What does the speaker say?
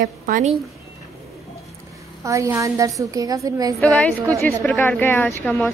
पानी और यहाँ अंदर सूखेगा फिर मैं। तो गाइस कुछ इस प्रकार का है आज का मौसम।